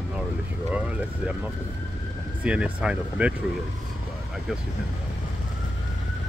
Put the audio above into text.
I'm not really sure. Let's see. I'm not seeing any sign of metro yet, but I guess you can tell.